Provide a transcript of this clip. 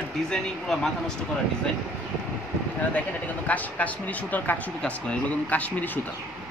Designing পুরো মাথা নষ্ট করা ডিজাইন। এখানে দেখেন, এটা কিন্তু কাশ্মীরি সুতার কারচুপি কাজ করে, এগুলো কিন্তু কাশ্মীরি সুতা।